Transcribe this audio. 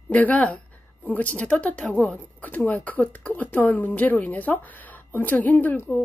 내가 뭔가 진짜 떳떳하고 그동안 그 어떤 문제로 인해서 엄청 힘들고.